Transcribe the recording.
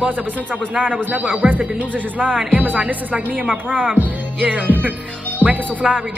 Bars ever since I was 9, I was never arrested. The news is just lying. Amazon, this is like me in my prime. Yeah. Whacking so fly every day.